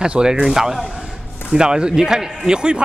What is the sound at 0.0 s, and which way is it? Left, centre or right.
A man's voice, centre.